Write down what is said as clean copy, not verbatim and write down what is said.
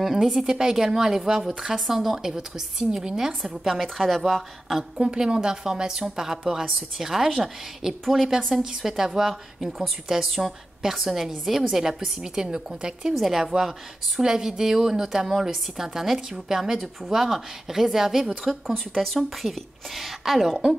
N'hésitez pas également à aller voir votre ascendant et votre signe lunaire, ça vous permettra d'avoir un complément d'information par rapport à ce tirage. Et pour les personnes qui souhaitent avoir une consultation personnalisée, vous avez la possibilité de me contacter. Vous allez avoir sous la vidéo notamment le site internet qui vous permet de pouvoir réserver votre consultation privée. Alors, on